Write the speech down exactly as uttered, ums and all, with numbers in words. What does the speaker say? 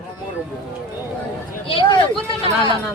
ఏంటి నొక్కుతున్నావా?